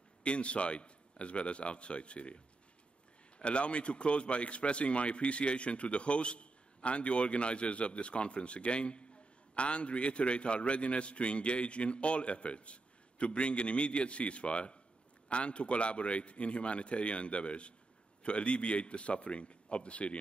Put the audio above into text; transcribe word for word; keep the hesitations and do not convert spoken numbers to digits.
Inside as well as outside Syria. Allow me to close by expressing my appreciation to the host and the organizers of this conference again, and reiterate our readiness to engage in all efforts to bring an immediate ceasefire and to collaborate in humanitarian endeavors to alleviate the suffering of the Syrian.